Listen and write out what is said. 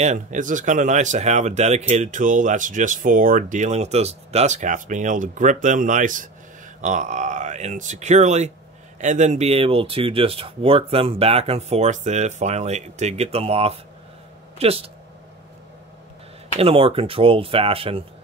It's just kind of nice to have a dedicated tool that's just for dealing with those dust caps, being able to grip them nice and securely, and then be able to just work them back and forth to finally to get them off just in a more controlled fashion.